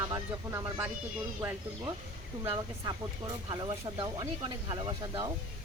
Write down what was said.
আবার যখন আমার বাড়িতে গরু গোয়াল তুলবো, তোমরা আমাকে সাপোর্ট করো, ভালোবাসা দাও, অনেক অনেক ভালোবাসা দাও।